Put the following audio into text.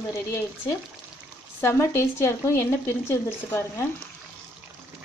Ready ஆயிடுச்சு. செம்ம டேஸ்டியாக இருக்கும். எண்ணெய் பிரிஞ்சு வந்துருச்சு பாருங்கள்.